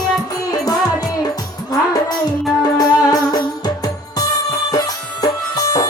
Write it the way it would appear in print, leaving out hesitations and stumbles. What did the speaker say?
একেবারে হারাইলাম।